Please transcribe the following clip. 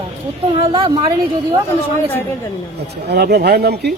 উত্তম হালদার মারেনি যদিও, কিন্তু সঙ্গে ছিল। আচ্ছা, আর আপনার ভাইয়ের নাম কি?